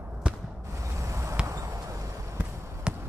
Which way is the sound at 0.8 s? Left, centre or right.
Right.